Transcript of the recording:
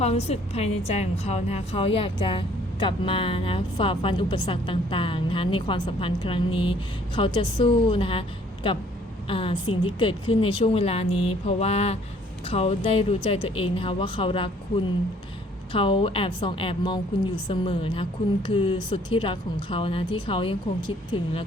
ความรู้สึกภายในใจของเขานะคะเขาอยากจะกลับมานะฝ่าฟันอุปสรรคต่างๆนะคะในความสัมพันธ์ครั้งนี้ เขาจะสู้นะคะกับ สิ่งที่เกิดขึ้นในช่วงเวลานี้ เพราะว่าเขาได้รู้ใจตัวเองนะคะว่าเขารักคุณ เขาแอบส่องแอบมองคุณอยู่เสมอนะคะคุณคือสุดที่รักของเขานะที่เขายังคงคิดถึงและ